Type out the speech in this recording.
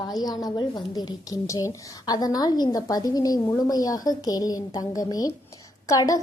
தாயானவள் வந்திருக்கின்றேன். அதனால் இந்த பதிவினை முழுமையாக கேள் என் தங்கமே. கடக.